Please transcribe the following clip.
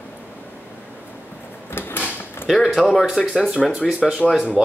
Here at Telemark 6 Instruments, we specialize in